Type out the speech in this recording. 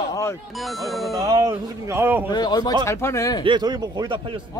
안녕하세요. 아, 선생님, 아유, 네, 얼마 잘 파네. 예, 저희 뭐 거의 다 팔렸습니다.